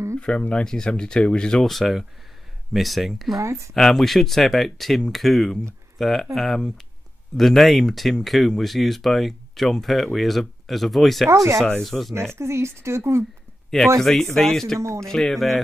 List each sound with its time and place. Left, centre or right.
0.2 s speech: centre
1.7 s speech: centre
3.3 s speech: right
3.7 s speech: centre
11.2 s speech: right
11.8 s speech: centre
12.4 s speech: right
13.7 s speech: centre